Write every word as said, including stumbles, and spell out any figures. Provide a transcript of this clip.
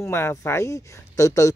Mà phải từ từ.